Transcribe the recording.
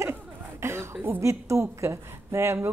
O Bituca, né?